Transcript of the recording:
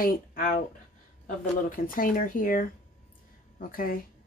Paint out of the little container here. Okay.